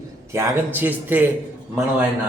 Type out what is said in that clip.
త్యాగం చేస్తే మనం ఆయన.